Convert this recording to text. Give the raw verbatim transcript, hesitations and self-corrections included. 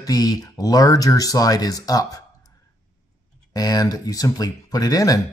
The larger side is up, and you simply put it in and